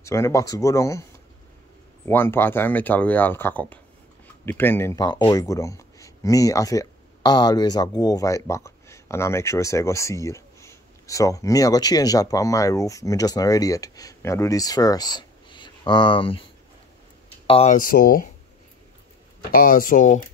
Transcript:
So when the box go down, one part of the metal will all cock up, depending on how it go down. Me, I feel always I go over it back and I make sure say I go seal. So me, I go change that for my roof. Me just not ready yet. Me I do this first. Also,